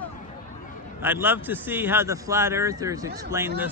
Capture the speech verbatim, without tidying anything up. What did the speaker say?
I'd love to see how the flat earthers explain this.